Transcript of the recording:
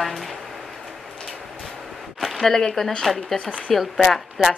Nalagay ko na siya dito sa sealed plastic.